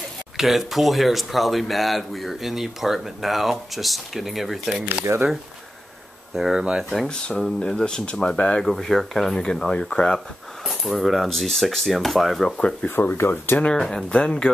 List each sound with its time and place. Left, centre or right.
0.4 s speech: centre
5.1 s speech: right
6.3 s speech: centre
7.1 s speech: centre
10.6 s speech: centre
12.4 s speech: centre
12.8 s speech: left
13.7 s speech: centre